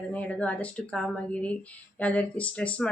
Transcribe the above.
ಅದನ್ನೇ ಹೇಳೋದು, ಆದಷ್ಟು ಕಾಮಾಗಿರಿ, ಯಾವುದೇ ರೀತಿ ಸ್ಟ್ರೆಸ್.